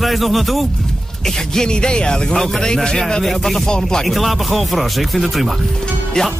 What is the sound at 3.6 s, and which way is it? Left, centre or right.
Speech, centre.